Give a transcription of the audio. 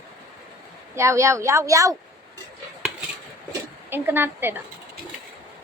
ಯಾವ ಯಾವ ಯಾವ ಯಾವ ಎಂಕ ನರ್ತೇನ.